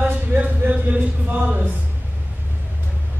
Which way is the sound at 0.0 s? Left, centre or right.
Right.